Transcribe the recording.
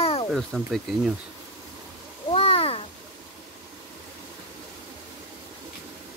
Pero están pequeños. Wow.